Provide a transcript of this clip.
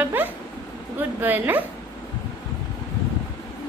ବାବା, good boy ନା?